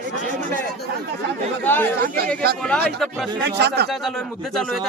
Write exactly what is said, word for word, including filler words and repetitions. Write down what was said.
एक एक एक एक बोला. इथं प्रश्नांची चर्चा चालू आहे, मुद्दे चालू आहेत.